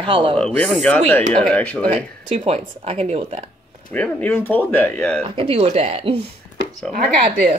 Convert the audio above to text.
Holo. We haven't got that yet, actually. Okay, 2 points. I can deal with that. We haven't even pulled that yet. I can deal with that. So I got this.